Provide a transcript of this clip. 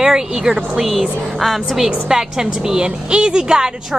Very eager to please, so we expect him to be an easy guy to train.